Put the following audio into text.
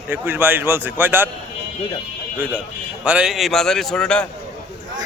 21-22 বলছে। কয় দাঁত? দুই দাঁত। মানে এই মাঝারি ছোটটা?